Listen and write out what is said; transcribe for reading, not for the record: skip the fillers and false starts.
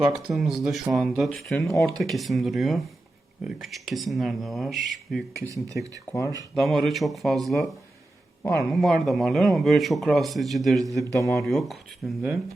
Baktığımızda şu anda tütün orta kesim duruyor. Böyle küçük kesimler de var. Büyük kesim tek tük var. Damarı çok fazla var mı? Var damarlar ama böyle çok rahatsız edici derecede bir damar yok tütünde.